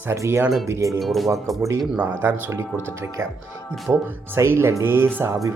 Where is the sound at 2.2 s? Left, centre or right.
Right.